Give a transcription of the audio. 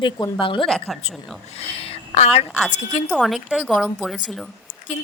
Beacon bungalow দেখার জন্য। আর আজকে কিন্তু অনেকটাই গরম পড়েছিল। কিন্তু।